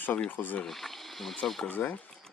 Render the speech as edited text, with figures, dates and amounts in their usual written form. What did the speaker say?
עכשיו היא חוזרת. במצב כזה.